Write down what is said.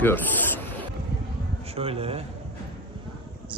Şöyle.